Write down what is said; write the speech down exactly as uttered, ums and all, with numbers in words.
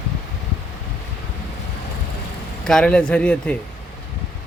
कार्यालय झरी येथे.